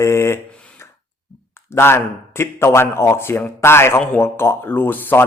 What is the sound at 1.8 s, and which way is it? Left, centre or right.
Speech, left.